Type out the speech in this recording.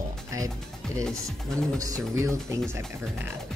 It is one of the most surreal things I've ever had.